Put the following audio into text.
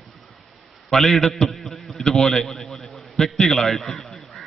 പലയിടത്തും ഇതുപോലെ വ്യക്തികളായിട്ടും.